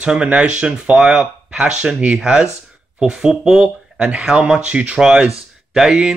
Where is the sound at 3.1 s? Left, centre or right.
Centre.